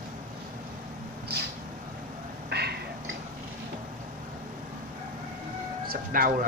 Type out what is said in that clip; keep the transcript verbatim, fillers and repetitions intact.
Sắp đau rồi.